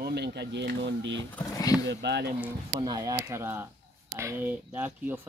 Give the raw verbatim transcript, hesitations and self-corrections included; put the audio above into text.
Meŋ ka jee nondi junube baa le mu fo na ye a tara a ye daakiyo.